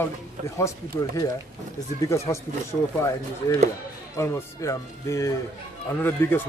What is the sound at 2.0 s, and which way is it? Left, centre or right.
A man's voice, centre.